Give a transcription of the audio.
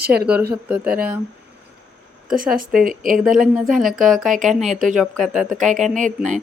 Share करू शकतो. तर कसं असते, एकदा लग्न झालं का काय काय नाही येतो जॉब करता, तर काय काय नाही येत नाही.